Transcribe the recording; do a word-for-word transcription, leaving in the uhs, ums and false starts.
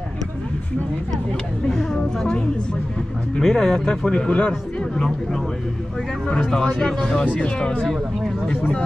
Mira, ya está el funicular. No, no, pero está vacío, está vacío, está vacío. El funicular.